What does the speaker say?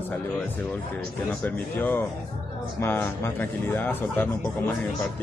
Salió ese gol que nos permitió más tranquilidad, soltarnos un poco más en el partido.